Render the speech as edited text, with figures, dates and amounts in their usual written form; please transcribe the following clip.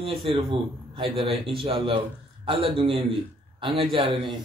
Serifu Haydara, inshallah. Alla dungendi, an ga jarene.